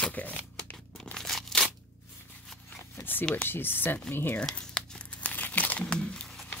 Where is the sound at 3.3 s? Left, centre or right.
Left.